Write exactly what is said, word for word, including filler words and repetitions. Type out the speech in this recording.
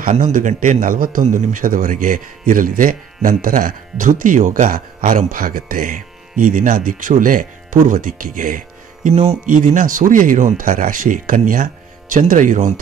ಹನ್ನೊಂದು ಗಂಟೆ ನಲವತ್ತೊಂದು ನಿಮಿಷದವರೆಗೆ ಇರಲಿದೆ. ನಂತರ ಧೃತಿ ಯೋಗ ಆರಂಭ ಆಗುತ್ತೆ. ಈ ದಿನ ದಿಕ್ಷೂಲೆ ಪೂರ್ವ ದಿಕ್ಕಿಗೆ. ಇನ್ನು ಈ ದಿನ ಸೂರ್ಯ ಇರುವಂಥ ರಾಶಿ ಕನ್ಯಾ, ಚಂದ್ರ ಇರುವಂಥ